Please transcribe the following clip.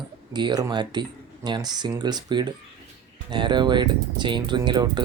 Gear മാറ്റി ഞാൻ single speed narrow wide chain റിങ്ങിലോട്ട്.